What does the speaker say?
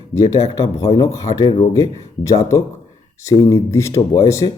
যেটা একটা ভয়ানক হার্টের রোগে জাতক সেই নির্দিষ্ট বয়সে।